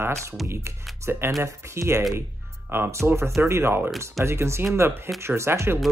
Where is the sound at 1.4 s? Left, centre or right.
Right.